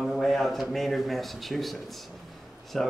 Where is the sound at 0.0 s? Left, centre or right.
Centre.